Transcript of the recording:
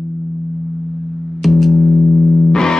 (no speech)